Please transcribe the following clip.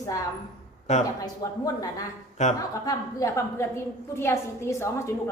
3 ครับ อยากให้สวดมนต์น่ะนะ ครับ เฮาก็พร่ำเพรื่อพร่ำเพรื่อที่ผู้เที่ยสิตี 2 เฮาสิลุก